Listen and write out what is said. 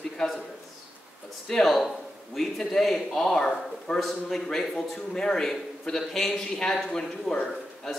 Because of this. But still, we today are personally grateful to Mary for the pain she had to endure as